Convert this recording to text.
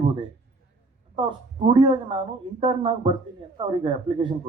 ಅಂತ ಅವ್ರ ಸ್ಟುಡಿಯೋಗೆ ನಾನು ಇಂಟರ್ನ್ ಆಗಿ ಬರ್ತೀನಿ ಅಂತ ಅವರಿಗೆ ಅಪ್ಲಿಕೇಶನ್.